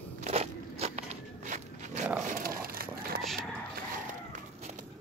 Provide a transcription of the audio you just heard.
Oh, fucking shit.